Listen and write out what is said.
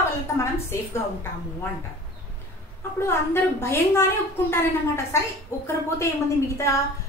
వల్ల మనం సేఫ్గా ఉంటాము అంటారు. అప్పుడు అందరూ భయంగానే ఒప్పుకుంటారన్నమాట. సరే ఒక్కరు పోతే ఏముంది, మిగతా